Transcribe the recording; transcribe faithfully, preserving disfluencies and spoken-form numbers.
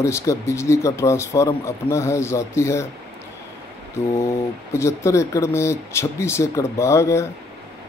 इसका बिजली का ट्रांसफार्म अपना है, ज़ाती है। तो पचहत्तर एकड़ में छब्बीस एकड़ बाग है।